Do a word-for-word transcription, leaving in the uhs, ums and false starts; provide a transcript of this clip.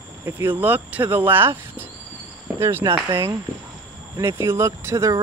If you look to the left, there's nothing. And if you look to the